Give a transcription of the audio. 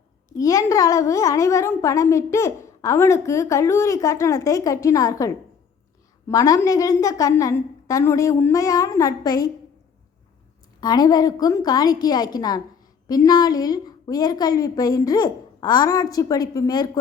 இயன்ற அளவு அனைவரும் பணமிட்டு அவனுக்கு கல்லூரி கட்டணத்தை கட்டினார்கள். மனம் நெகிழ்ந்த கண்ணன் தன்னுடைய உண்மையான நட்பை அனைவருக்கும் காணிக்கையாக்கினான். பின்னாளில் உயர்கல்வி பயின்று ஆராய்ச்சி படிப்பு மேற்கொண்டு.